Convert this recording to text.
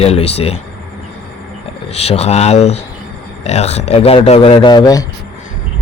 হয়েছে। সকাল 11টা 11টা হবে।